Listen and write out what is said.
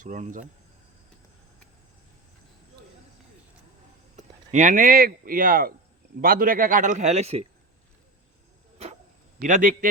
সুরঞ্জন। ইয়ানে ইয়া বাদুর একটা কাঁঠাল খেয়ে লাইছে। গিরা দেখতে।